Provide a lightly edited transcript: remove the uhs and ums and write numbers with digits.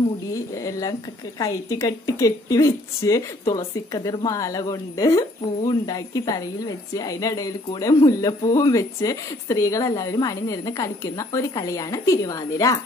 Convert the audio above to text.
മുടി എല്ലാം കയറ്റി കെട്ടി വെച്ച് തുളസിക്കതിർ മാല കൊണ്ട് പൂവുണ്ടാക്കി തലയിൽ വെച്ച് അതിനിടയിൽ കൂടെ മുല്ലപ്പൂവും വെച്ച് സ്ത്രീകളെല്ലാവരും അണിനിരന്ന് കളിക്കുന്ന ഒരു കളിയാണ് തിരുവാതിര.